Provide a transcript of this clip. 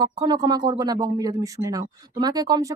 কখনো ক্ষমা করবো না বং মিডিয়া, তুমি শুনে নাও। তোমাকে কমসে।